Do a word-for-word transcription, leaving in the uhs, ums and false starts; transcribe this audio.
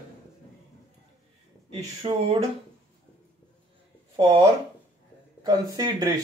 Issued for consideration.